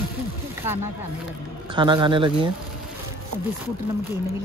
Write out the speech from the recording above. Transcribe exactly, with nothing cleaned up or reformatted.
खाना खाने लगी। खाना खाने लगी हैं। बिस्कुट नमकीन भी।